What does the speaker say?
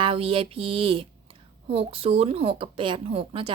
VIP 606 กับ 86 เนาะจ้ะ